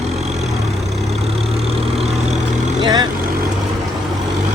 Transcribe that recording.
เนี่ยฮะ